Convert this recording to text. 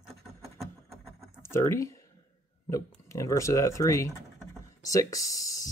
30? Nope. Inverse of that 3. 6.